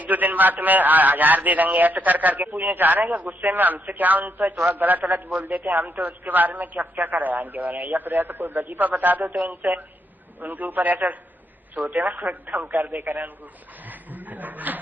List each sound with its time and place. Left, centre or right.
0.0 s a man's voice: right
12.2 s a man's voice: right
13.8 s a sound: right